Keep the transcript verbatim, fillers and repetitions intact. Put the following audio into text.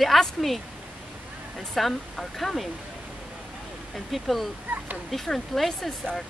They ask me, and some are coming, and people from different places are.